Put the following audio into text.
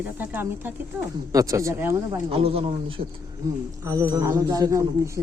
এটা থাকে, আমি থাকি তো। আচ্ছা। এই জায়গায় আমাদের বাড়ি। আলো জ্বালানো নিষেধ। আলো জ্বালানো নিষেধ।